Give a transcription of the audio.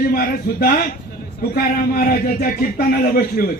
महाराज सुद्धा तुकाराम महाराजाच्या कीर्तनाला बसले होते.